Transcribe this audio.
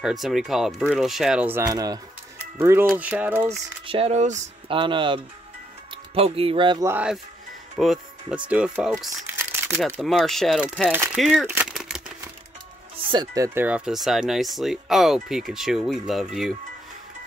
Heard somebody call it Brutal Shadows on a Brutal Shadows on a PokeRev Live. But let's do it, folks. We got the Marshadow pack here. Set that there off to the side nicely. Oh, Pikachu, we love you.